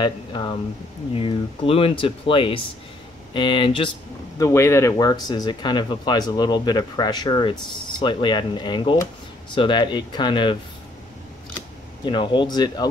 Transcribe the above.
You glue into place, and just the way that it works is it kind of applies a little bit of pressure. It's slightly at an angle so that it kind of, you know, holds it a